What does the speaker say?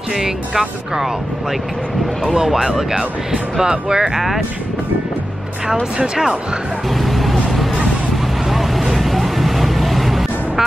Watching Gossip Girl like a little while ago, but we're at the Palace Hotel.